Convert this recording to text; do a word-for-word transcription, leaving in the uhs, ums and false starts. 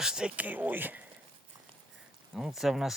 Який, ой. Ну, це в нас.